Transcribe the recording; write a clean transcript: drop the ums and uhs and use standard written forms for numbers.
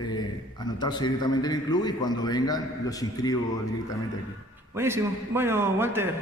Anotarse directamente en el club y cuando vengan los inscribo directamente aquí. Buenísimo. Bueno, Walter,